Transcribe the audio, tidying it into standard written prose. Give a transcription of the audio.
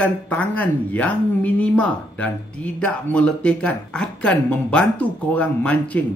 Tangan yang minima dan tidak meletihkan akan membantu korang mancing.